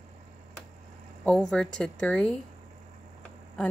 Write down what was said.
Over to 3,